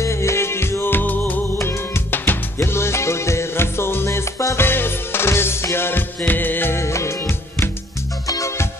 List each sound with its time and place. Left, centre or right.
0.0 s music: left
1.6 s music: left
4.6 s music: left